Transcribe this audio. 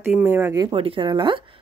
ඉතින් මේ වගේ පොඩි කරලා.